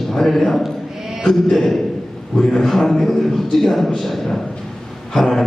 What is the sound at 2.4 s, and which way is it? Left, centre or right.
Speech, centre.